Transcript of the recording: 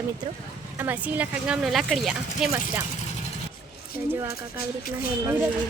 મિત્રો, આમાં શિવલાખા ગામનો લાકડિયા ફેમસ ગામ. તો જો આ કાકા આવી રીતના હે મમ્મી.